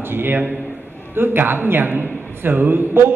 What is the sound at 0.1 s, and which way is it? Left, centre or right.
A man's voice, right.